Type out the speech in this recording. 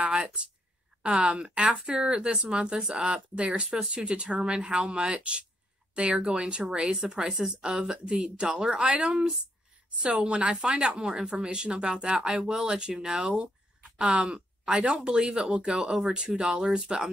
After this month is up, they are supposed to determine how much they are going to raise the prices of the dollar items. So when I find out more information about that, I will let you know. I don't believe it will go over $2, but I'm